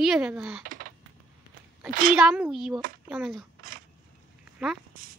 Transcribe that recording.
ကြီးရဖြစ်သွားအကြီးသားမှုကြီးပေါ့ပြောမယ်ဆိုနော်။